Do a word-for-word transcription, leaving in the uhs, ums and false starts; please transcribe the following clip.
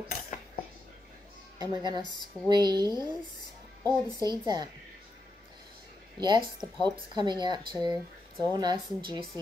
And we're gonna squeeze all the seeds out. Yes, the pulp's coming out too. It's all nice and juicy.